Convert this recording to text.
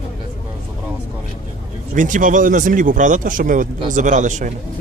Блядь, забрала скоро. Він типа на землі був, правда, то, що ми от забирали щойно?